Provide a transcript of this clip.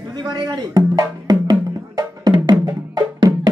ସୁଧି କରି ଗାଡ଼ି।